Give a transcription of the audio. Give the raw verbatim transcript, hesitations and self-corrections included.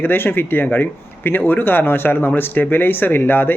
ഏകദേശം ഫിറ്റ് ചെയ്യാൻ കഴിയും. പിന്നെ ഒരു കാരണവശാലും നമ്മൾ സ്റ്റെബിലൈസർ ഇല്ലാതെ.